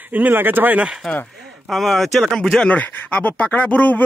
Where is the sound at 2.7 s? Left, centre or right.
Centre.